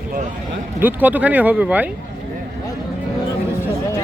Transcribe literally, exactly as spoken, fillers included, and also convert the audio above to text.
দুধ কতখানি হবে ভাই?